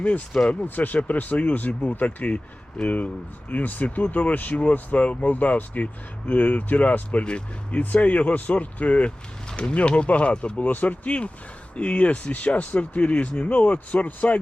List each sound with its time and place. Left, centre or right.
0.6 s speech: left
10.6 s speech: left